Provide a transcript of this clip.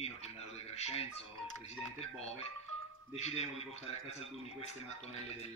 Gennaro De Crescenzo, il presidente Bove, decidemmo di portare a Casalduni queste mattonelle del